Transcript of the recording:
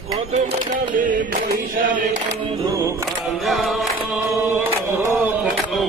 কদম ডালে বৈশালে বন্ধু ভাঙা।